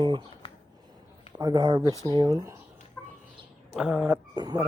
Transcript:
Pag-harvest ngayon. At